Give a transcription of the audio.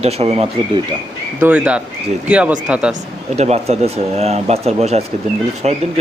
এটা সবে মাত্র দুইটা। দুই দাঁত। জি। কি অবস্থাতে আছে? এটা বাচ্চাদের, বাচ্চার বয়স আজকের দিনগুলো 6 দিন।